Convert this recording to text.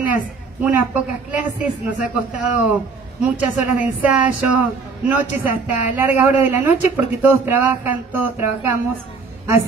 Unas pocas clases, nos ha costado muchas horas de ensayo, noches hasta largas horas de la noche, porque todos trabajan, todos trabajamos. Así.